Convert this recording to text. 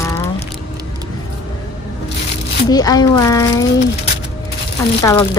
DIY. Anong tawag?